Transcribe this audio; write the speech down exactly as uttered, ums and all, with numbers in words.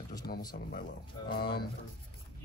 Just normal summon my low. Um.